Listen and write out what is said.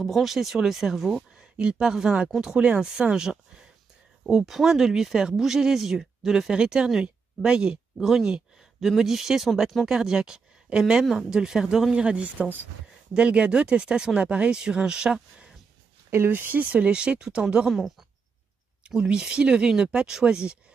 Branché sur le cerveau, il parvint à contrôler un singe au point de lui faire bouger les yeux, de le faire éternuer, bâiller, grogner, de modifier son battement cardiaque, et même de le faire dormir à distance. Delgado testa son appareil sur un chat et le fit se lécher tout en dormant, ou lui fit lever une patte choisie.